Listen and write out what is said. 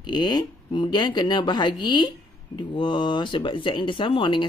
Okey, kemudian kena bahagi 2 sebab Z ni dia sama dengan